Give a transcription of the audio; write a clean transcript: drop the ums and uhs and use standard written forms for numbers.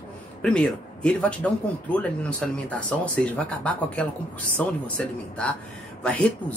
Primeiro, ele vai te dar um controle ali na sua alimentação, ou seja, vai acabar com aquela compulsão de você alimentar, vai reduzir.